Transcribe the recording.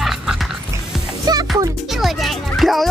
सब फुल्की हो जाएगा। क्या हो?